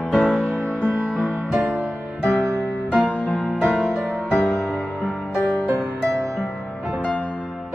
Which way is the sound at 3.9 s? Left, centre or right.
Right.